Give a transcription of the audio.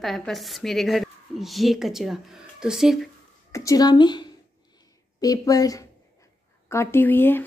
है बस मेरे घर ये कचरा, तो सिर्फ कचरा में पेपर काटी हुई है।